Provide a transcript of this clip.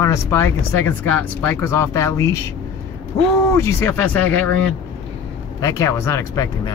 On a Spike, and second Spike was off that leash. Woo, did you see how fast that cat ran? That cat was not expecting that.